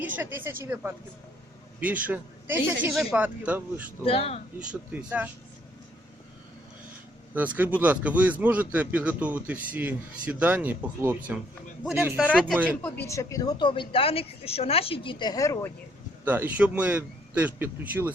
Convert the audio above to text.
Більше тисячі випадків. Більше? Тисячі випадків. Та ви що? Да. Більше тисяч. Да. Скажіть, будь ласка, ви зможете підготувати всі дані по хлопцям? Будемо І щоб старатися чим побільше підготовити даних, що наші діти герої. Да, і щоб ми теж підключилися.